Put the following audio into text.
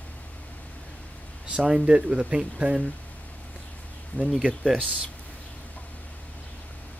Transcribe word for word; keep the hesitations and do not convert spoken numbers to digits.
Signed it with a paint pen, and then you get this.